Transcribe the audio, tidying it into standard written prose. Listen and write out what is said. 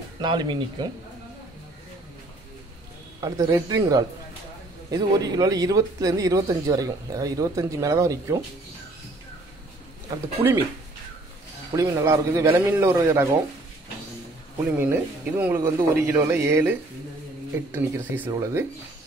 4 மீன் நிற்கும். அடுத்து red ring இறால். இது ஒரு கிலோவில் 20லேருந்து 25 வரைக்கும், அதாவது 25 மேலே தான் நிற்கும். அடுத்து புளி மீன். புளி மீன் நல்லா இருக்குது. இது வெலை மீனில் ஒரு ரகம் புளி மீன். இது உங்களுக்கு வந்து ஒரு கிலோவில் 7 8 நிற்கிற சைஸில் உள்ளது.